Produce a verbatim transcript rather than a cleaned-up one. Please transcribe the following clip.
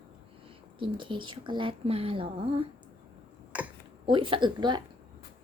กินเค้กช็อกโกแลตมาเหรอ อุ๊ยสะอึกด้วย